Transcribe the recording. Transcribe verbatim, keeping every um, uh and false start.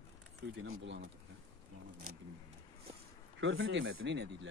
Suyu denən bulanıqdır. Bulanıq mən bilmirəm. Körpünü demədin, nə deyirlər?